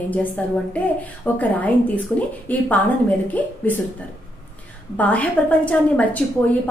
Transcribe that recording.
ఏం చేస్తారు అంటే ఒక రాయిని తీసుకుని ఈ పాణని మీదకి విసురుతారు. బాహ్య ప్రపంచాన్ని మర్చిపోయి.